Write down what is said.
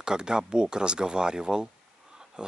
Когда Бог разговаривал